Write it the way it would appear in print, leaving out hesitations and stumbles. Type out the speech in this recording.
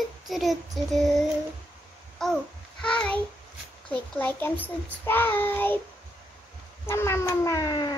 Do-do-do-do. Oh, hi! Click like and subscribe. Mama, mama.